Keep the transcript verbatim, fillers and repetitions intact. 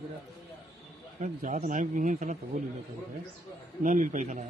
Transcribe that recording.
जात नहीं साला तबो लीला है, ना मिल पाई साला।